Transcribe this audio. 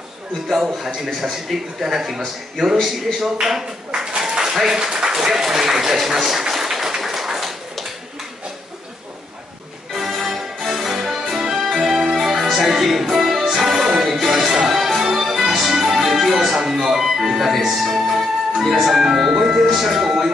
歌を始めさせていただきます。よろしいでしょうか。はい、じゃあお願いいたします。最近札幌に来ました橋幸夫さんの歌です。皆さんも覚えていらっしゃると思います。